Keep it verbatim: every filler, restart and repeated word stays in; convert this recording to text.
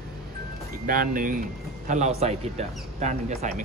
อีกด้านหนึ่งถ้าเราใส่ผิดอ่ะด้านหนึ่งจะใส่ไม่